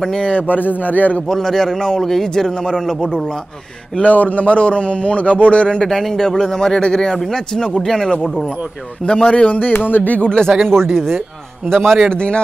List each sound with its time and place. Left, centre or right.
0.3 s a man's voice: left
1.2 s a man's voice: centre
4.0 s a man's voice: left
5.9 s a man's voice: centre
9.0 s a man's voice: left
9.6 s a man's voice: left
10.2 s a man's voice: left
12.1 s a man's voice: left